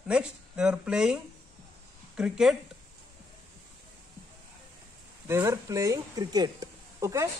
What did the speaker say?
Next, they were playing cricket. They were playing cricket. Okay.